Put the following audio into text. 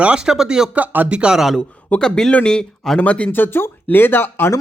రాష్ట్రపతి యొక్క అధికారాలు: ఒక బిల్లుని అనుమతించవచ్చు లేదా.